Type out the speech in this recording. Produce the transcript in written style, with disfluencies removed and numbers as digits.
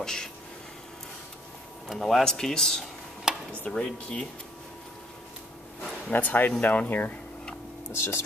Push. And the last piece is the RAID key, and that's hiding down here. It's just